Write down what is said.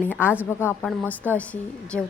आणि आज बघा आपण मस्त अशी जेव.